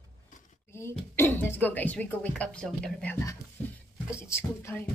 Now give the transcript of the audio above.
Let's go, guys. We go wake up Zoe Arabella because it's school time.